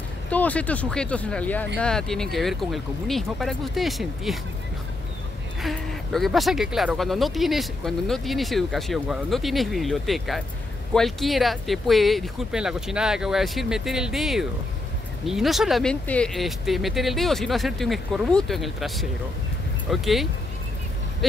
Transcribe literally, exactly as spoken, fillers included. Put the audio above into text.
Todos estos sujetos en realidad nada tienen que ver con el comunismo, para que ustedes entiendan. Lo que pasa es que, claro, cuando no tienes, cuando no tienes educación, cuando no tienes biblioteca, cualquiera te puede, disculpen la cochinada que voy a decir, meter el dedo. Y no solamente este, meter el dedo, sino hacerte un escorbuto en el trasero. ¿Ok?